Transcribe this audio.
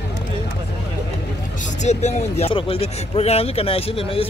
State Bank of India ꯊꯣꯔꯛꯄꯁꯤꯗꯤ ꯄ꯭ꯔꯣꯒ꯭ꯔꯥꯝꯁꯤ ꯀꯅꯥ ꯁꯤꯜꯂꯤꯅꯣ?